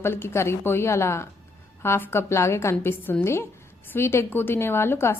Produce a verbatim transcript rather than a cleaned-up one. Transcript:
లోపలికి కరిగిపోయి అలా హాఫ్ కప్ లాగే కనిపిస్తుంది. స్వీట్ ఎక్కువ తినేవాళ్ళు కాస్త.